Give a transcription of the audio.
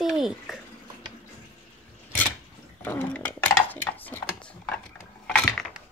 Take. Oh, let me just take this out.